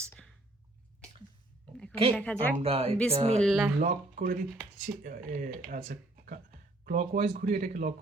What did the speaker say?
এখন দেখা যাক। আমরা বিসমিল্লাহ। লক করে দিচ্ছি। আচ্ছা, ক্লকওয়াইজ ঘুরিয়ে এটাকে লক।